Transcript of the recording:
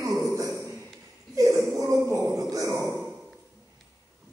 Era buono buono, però.